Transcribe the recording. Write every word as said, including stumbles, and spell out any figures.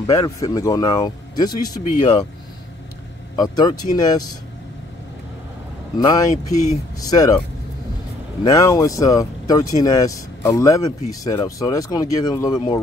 Battery fitment go now. This used to be a, a thirteen S nine P setup. Now it's a thirteen S eleven P setup. So that's gonna give him a little bit more.